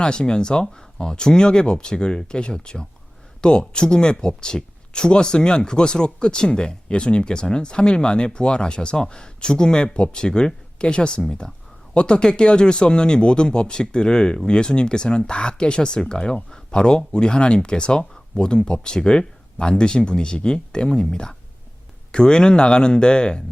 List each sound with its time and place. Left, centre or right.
0.0 s speech: centre